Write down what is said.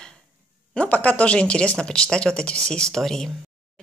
Но пока тоже интересно почитать вот эти все истории.